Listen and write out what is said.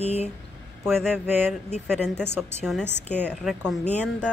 Y puede ver diferentes opciones que recomienda.